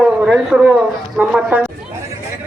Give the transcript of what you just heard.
ರೈತರು ನಮ್ಮ ತಂಡ.